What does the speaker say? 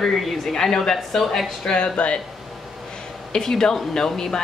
You're using. I know that's so extra, but if you don't know me by